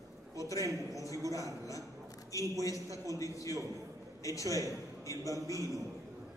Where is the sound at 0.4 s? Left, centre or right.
Left.